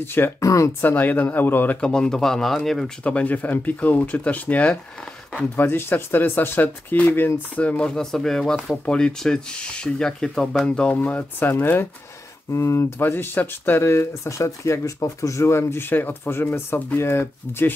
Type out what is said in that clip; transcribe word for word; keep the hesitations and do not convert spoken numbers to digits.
Widzicie, cena jeden euro rekomendowana. Nie wiem, czy to będzie w Empiku, czy też nie. dwadzieścia cztery saszetki, więc można sobie łatwo policzyć, jakie to będą ceny. dwadzieścia cztery saszetki, jak już powtórzyłem, dzisiaj otworzymy sobie dziesięć.